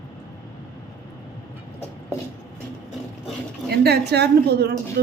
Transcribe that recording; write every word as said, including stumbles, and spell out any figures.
എന്റെ അച്ചാറിന് പൊതു.